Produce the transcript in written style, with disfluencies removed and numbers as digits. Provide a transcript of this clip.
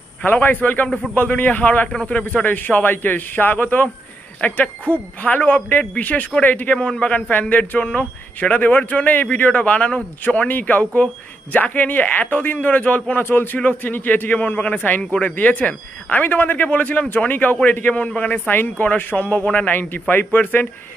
Hello guys, welcome to Football Duniya. আরও একটা নতুন এপিসোডে সবাইকে স্বাগত। একটা খুব ভালো আপডেট, বিশেষ করে এটিকে মোহনবাগান ফ্যানদের জন্য, সেটা দেওয়ার জন্য এই ভিডিওটা বানানো। জনি কাউকো, যাকে নিয়ে এতদিন ধরে জল্পনা চলছিল, তিনি কি এটিকে মোহনবাগানে সাইন করে দিয়েছেন? আমি তোমাদেরকে বলেছিলাম জনি কাউকোর এটিকে মোহনবাগানে সাইন করার সম্ভাবনা 95%।